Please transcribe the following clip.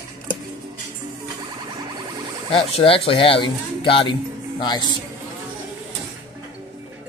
That should actually have him. Got him. Nice.